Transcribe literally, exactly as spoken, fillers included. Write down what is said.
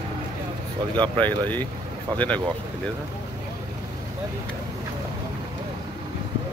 Só ligar pra ele aí e fazer negócio, beleza?